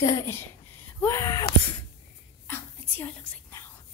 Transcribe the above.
Good. Wow. Oh, let's see how it looks like now.